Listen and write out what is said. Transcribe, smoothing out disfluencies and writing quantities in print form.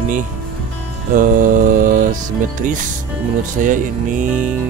Ini simetris menurut saya ini.